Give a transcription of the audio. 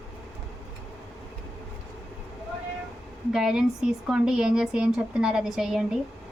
Guidance తీసుకోండి. Angels ఏం చెప్తున్నారు అది చెయ్యండి.